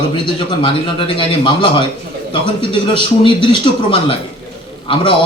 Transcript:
বিরুদ্ধে যখন money laundering আইনে মামলা হয় তখন কিন্তু এগুলোর সুনির্দিষ্ট প্রমাণ লাগে। আমরা।